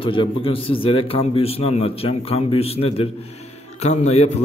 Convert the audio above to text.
Hocam, bugün sizlere kan büyüsünü anlatacağım. Kan büyüsü nedir? Kanla yapılan